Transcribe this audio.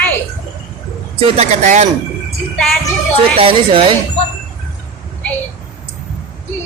ชื่อตั๊กแตน ชื่อแตนเฉย ชื่อแตนเฉย ไอ้ที่